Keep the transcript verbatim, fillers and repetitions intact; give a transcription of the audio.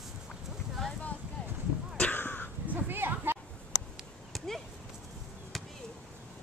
No, it's not. Volleyball is good. It's too hard. Sophia. B.